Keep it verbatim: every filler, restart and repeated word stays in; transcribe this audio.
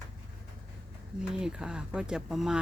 นี่ค่ะก็จะประมาณ